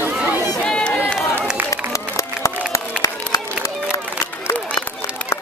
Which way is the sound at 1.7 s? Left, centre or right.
Left.